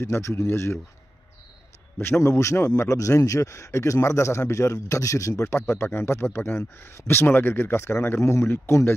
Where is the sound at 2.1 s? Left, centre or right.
Left.